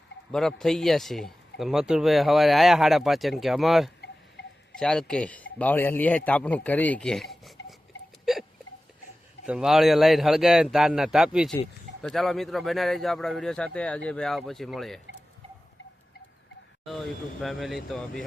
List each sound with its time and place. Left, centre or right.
0.3 s speech: centre
4.4 s wind chime: left
4.7 s speech: centre
8.2 s hiccup: centre
9.5 s speech: centre
16.8 s speech: centre